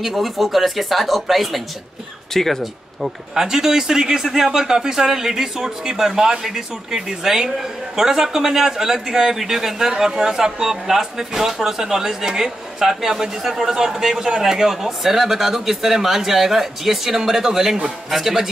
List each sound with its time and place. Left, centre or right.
0.0 s speech: centre
2.3 s speech: centre
3.3 s a man's voice: centre